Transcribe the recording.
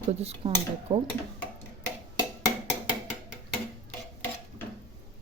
ಕುದಿಸ್ಕೊಬೇಕು.